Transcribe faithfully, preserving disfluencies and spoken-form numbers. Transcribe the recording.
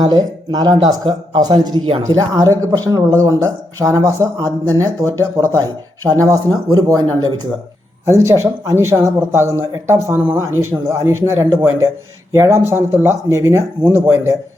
നാല് നാലാം ടാസ്ക് അവസാനിച്ചിരിക്കുകയാണ്. ചില ആരോഗ്യ പ്രശ്നങ്ങൾ ഉള്ളതുകൊണ്ട് ഷാനവാസ് ആദ്യം തന്നെ തോറ്റ് പുറത്തായി. ഷാനവാസിന് ഒരു പോയിന്റാണ് ലഭിച്ചത്. അതിനുശേഷം അനീഷാണ് പുറത്താകുന്നത്. എട്ടാം സ്ഥാനമാണ് അനീഷിനുള്ളത്. അനീഷിന് രണ്ട് പോയിന്റ്. ഏഴാം സ്ഥാനത്തുള്ള നെവിന് മൂന്ന് പോയിന്റ്.